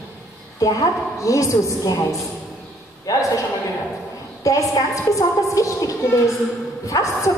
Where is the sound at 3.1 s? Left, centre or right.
Left.